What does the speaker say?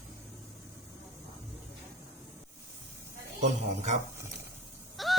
ต้นหอมครับ